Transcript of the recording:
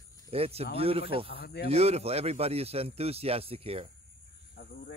It's a beautiful, beautiful. Everybody is enthusiastic here.